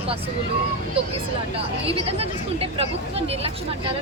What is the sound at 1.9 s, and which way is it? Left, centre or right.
Speech, centre.